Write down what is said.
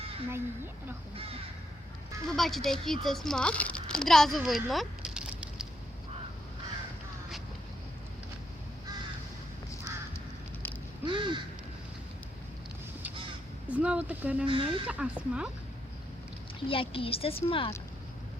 На її рахунку. Ви бачите, який це смак. Відразу видно. Знову така карамелька, а смак? Який ж це смак?